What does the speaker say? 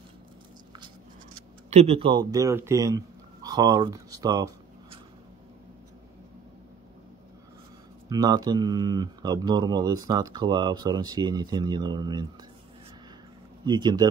Typical very thin, hard stuff. Nothing abnormal. It's not collapse. I don't see anything, you know what I mean? You can definitely